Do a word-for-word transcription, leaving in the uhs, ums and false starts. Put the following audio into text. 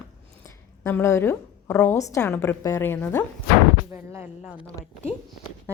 നമ്മളൊരു റോസ്റ്റാണ് പ്രിപ്പയർ ചെയ്യുന്നത്. ഈ വെള്ളമെല്ലാം ഒന്ന് വറ്റി.